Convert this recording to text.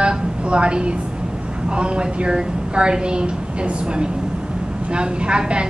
Pilates, along with your gardening and swimming. Now, if you have band